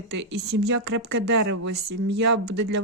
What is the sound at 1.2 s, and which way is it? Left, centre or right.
Speech, right.